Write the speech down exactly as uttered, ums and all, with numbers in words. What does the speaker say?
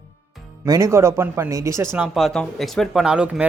Menu card open பண்ணி டிஷ்ஷஸ்லாம் பார்த்தோம். Expect பண்ண அளவுக்கு மேலே.